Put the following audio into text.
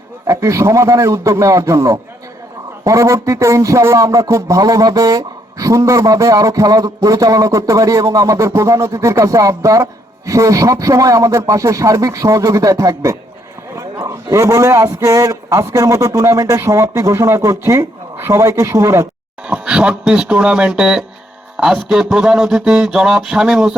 একটি সমাধানের উদ্যোগ নেওয়ার জন্য। পরবর্তীতে ইনশাল্লাহ আমরা খুব ভালোভাবে, সুন্দরভাবে আরো খেলা পরিচালনা করতে পারি এবং আমাদের প্রধান অতিথির কাছে আবদার, সে সব সময় আমাদের পাশে সার্বিক সহযোগিতায় থাকবে। এ বলে আজকের মতো টুর্নামেন্টের সমাপ্তি ঘোষণা করছি। সবাইকে শুভরাত্রি। শর্ট পিচ টুর্নামেন্টে আজকে প্রধান অতিথি জনাব শামীম হোসেন।